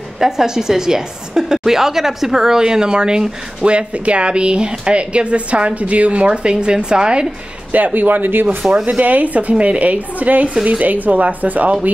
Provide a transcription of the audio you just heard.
That's how she says yes. We all get up super early in the morning with Gabby. It gives us time to do more things inside that we want to do before the day. Sophie made eggs today, so these eggs will last us all week.